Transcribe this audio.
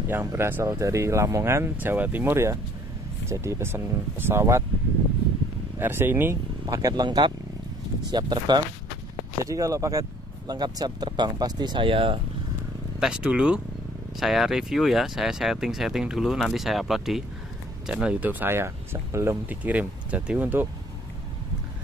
Yang berasal dari Lamongan, Jawa Timur ya. Jadi pesan pesawat RC ini paket lengkap siap terbang. Jadi kalau paket lengkap siap terbang pasti saya tes dulu, saya review ya, saya setting-setting dulu, nanti saya upload di channel YouTube saya sebelum dikirim. Jadi untuk